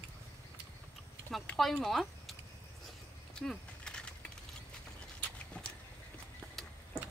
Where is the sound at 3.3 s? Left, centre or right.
Centre.